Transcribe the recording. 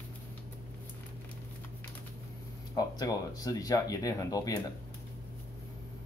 好，这个我私底下演练很多遍了。